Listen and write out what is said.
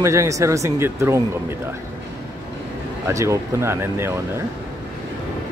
매장이 새로 들어온 겁니다. 아직 오픈은 안 했네요, 오늘.